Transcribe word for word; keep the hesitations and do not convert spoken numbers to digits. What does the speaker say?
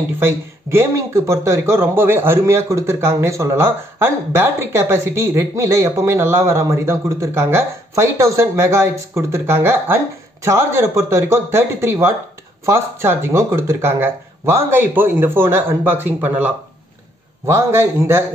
Five கேமிங்க்கு பொறுத்த வரைக்கும் ரொம்பவே அருமையாக கொடுத்துருக்காங்கன்னே சொல்லலாம். And battery capacity ரெட்மியில் எப்பவுமே நல்லா வர மாதிரி தான் கொடுத்துருக்காங்க. Five thousand mega hertz கொடுத்துருக்காங்க. அண்ட் சார்ஜரை பொறுத்த வரைக்கும் thirty three watt fast சார்ஜிங்கும் கொடுத்துருக்காங்க. வாங்க இப்போ இந்த ஃபோனை அன்பாக்சிங் பண்ணலாம். வாங்க இந்த.